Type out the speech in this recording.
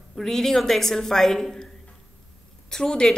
Reading of the Excel file through data.